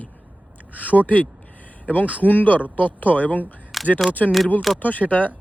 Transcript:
সঠিক এবং সুন্দর তথ্য এবং যেটা হচ্ছে নির্ভুল তথ্য সেটা।